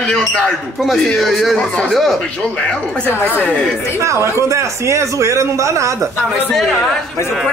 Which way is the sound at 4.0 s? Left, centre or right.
Right.